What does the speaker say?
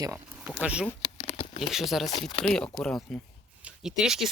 Я вам покажу, якщо зараз відкрию акуратно. І трішки.